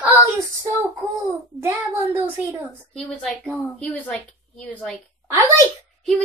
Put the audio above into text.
Oh, you're so cool. Dab on those haters. He was like, No. He was like, I like. He was.